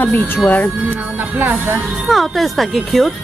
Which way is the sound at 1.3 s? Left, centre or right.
Right.